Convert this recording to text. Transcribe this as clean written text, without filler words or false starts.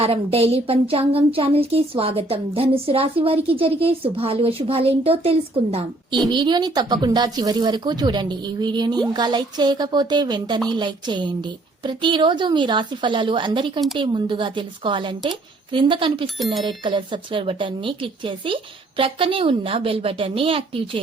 Daily పంచాంగం channel కి స్వాగతం. ధనుసు రాశి వారికి జరిగే శుభాలు అశుభాలేంటో తెలుసుకుందాం. ఈ వీడియోని తప్పకుండా చివరి వరకు చూడండి. ఈ వీడియోని ఇంకా లైక్ చేయకపోతే వెంటనే లైక్ చేయండి. ప్రతిరోజు మీ రాశి ఫలాలు అందరికంటే ముందుగా తెలుసుకోవాలంటే క్రింద కనిపిస్తున్న red colour subscribe button ని క్లిక్ చేసి ప్రక్కనే ఉన్న బెల్ బటన్ ని యాక్టివ్ చేయండి.